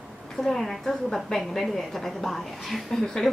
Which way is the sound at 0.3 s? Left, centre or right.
Centre.